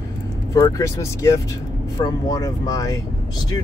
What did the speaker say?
For a Christmas gift from one of my students.